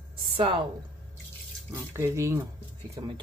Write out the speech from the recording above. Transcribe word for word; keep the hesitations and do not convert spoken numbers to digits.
Sal, um bocadinho, fica muito.